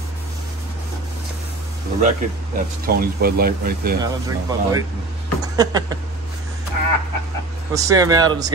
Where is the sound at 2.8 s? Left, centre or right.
Right.